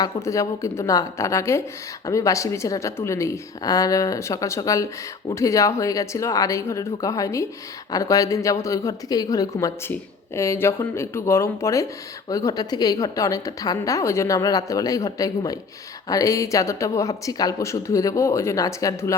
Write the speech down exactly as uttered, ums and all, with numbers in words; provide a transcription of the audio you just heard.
করতে যাব, কিন্তু না, তার আগে আমি বাসি বিছানাটা তুলে নিই। আর সকাল সকাল উঠে যাওয়া হয়ে গেছিলো, আর এই ঘরে ঢোকা হয়নি। আর কয়েকদিন যাবত ওই ঘর থেকে এই ঘরে ঘুমাচ্ছি। যখন একটু গরম পড়ে ওই ঘরটা থেকে এই ঘরটা অনেকটা ঠান্ডা, ওই জন্য আমরা রাত্রেবেলা এই ঘরটায় ঘুমাই। আর এই চাদরটা ভাবছি কাল পরশু ধুয়ে দেবো, ওই জন্য আজকে আর ধুলাম।